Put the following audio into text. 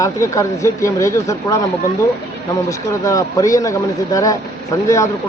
ಆರ್ಥಿಕ ಕಾರ್ಯದರ್ಶಿ TM Reju sir ಕೂಡ ನಮ್ಮ ಬಂದು ನಮ್ಮ ಮುಷ್ಕರದ ಪರಿಯನ್ನು ಗಮನಿಸಿದ್ದಾರೆ. ಸಂಜೆ ಆದರೂ ಕೂಡ.